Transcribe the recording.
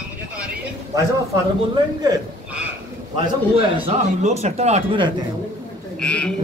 भाई साहब, आप फादर बोल रहे हैं इनके? भाई साहब, हुआ ऐसा, हम लोग सेक्टर 8 में रहते हैं।